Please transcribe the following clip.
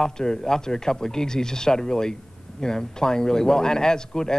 After a couple of gigs, he just started really, you know, playing really well and as good.